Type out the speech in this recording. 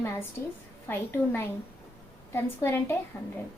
As it is 5 2 9, 10 square అంటే 100.